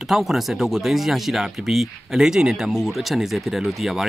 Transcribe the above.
1070 ထုပ်ကိုသိမ်းဆည်းရရှိလာဖြစ်ပြီး အလေးချိန်နဲ့တန်ဖိုးကိုတွက်ချက်နေဆဲဖြစ်တယ်လို့သိရပါ